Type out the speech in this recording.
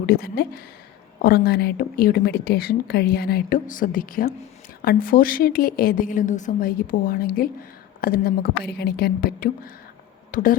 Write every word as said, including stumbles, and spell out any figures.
തന്നെ ഉറങ്ങാനായിട്ടും ഈ ഒരു മെഡിറ്റേഷൻ കഴിയാനായിട്ടും ശ്രദ്ധിക്കുക. അൺഫോർച്യുനേറ്റ്ലി ഏതെങ്കിലും ദിവസം വൈകി പോവുകയാണെങ്കിൽ അതിന് നമുക്ക് പരിഗണിക്കാൻ പറ്റും. തുടർ.